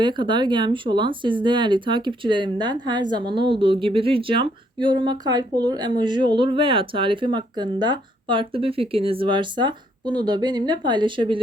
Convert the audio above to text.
Kadar gelmiş olan siz değerli takipçilerimden her zaman olduğu gibi ricam yoruma kalp olur, emoji olur veya tarifim hakkında farklı bir fikriniz varsa bunu da benimle paylaşabilirsiniz.